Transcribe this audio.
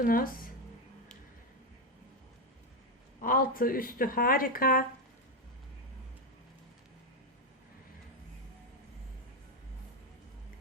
Altı üstü harika.